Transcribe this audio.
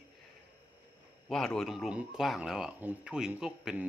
ว่าโดยรวมๆกว้างแล้วอ่ะฮวงจุ้ยมันก็เป็น